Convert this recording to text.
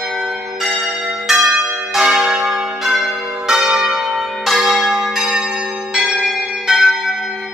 (no speech)